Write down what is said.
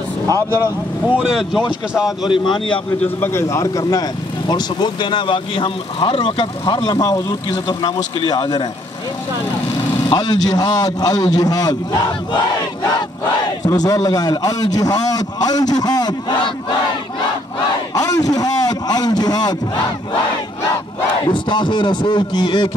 आप ज़रा पूरे जोश के साथ और ईमानी आपने जज्बा का इजहार करना है और सबूत देना है, बाकी हम हर वक्त हर लम्हा हुजूर की इज़्ज़त और नामूस के लिए हाजिर हैं। अल जिहाद अल जिहाद, चलो जोर लगाए, अल जिहाद अल जिहाद अल जिहाद अल जिहाद। गुस्ताखे रसूल की एक।